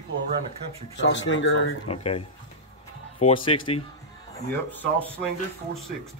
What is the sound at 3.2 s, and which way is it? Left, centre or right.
Speech, left.